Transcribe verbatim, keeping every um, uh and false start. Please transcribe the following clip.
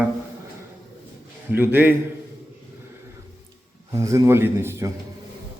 Людей з інвалідністю.